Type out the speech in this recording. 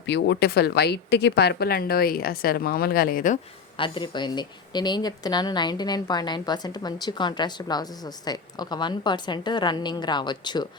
Beautiful. వైట్కి purple అండోయ్, అసలు మామూలుగా లేదు, అదిరిపోయింది. నేనేం చెప్తున్నాను, 99.9% మంచి కాంట్రాస్ట్ బ్లౌజెస్ వస్తాయి. ఒక 1% రన్నింగ్ రావచ్చు.